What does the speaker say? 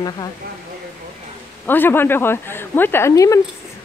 นะคะ อ๋อชาวบ้านไปขอไม่แต่อันนี้มัน